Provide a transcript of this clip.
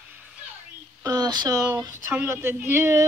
So tell me what to do.